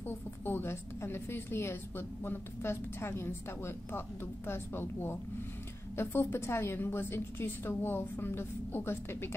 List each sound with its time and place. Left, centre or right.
0.0 s a woman's voice: left